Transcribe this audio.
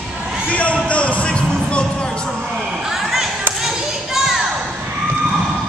If he overthrows 6 foot 4 targets, something wrong with him. All right, ready, go!